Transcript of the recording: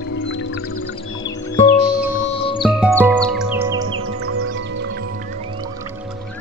(no speech)